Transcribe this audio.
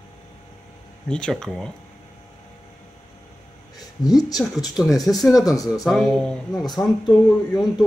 2着は？ 2着ちょっとね、接戦だったんですよ。なんか3頭4頭。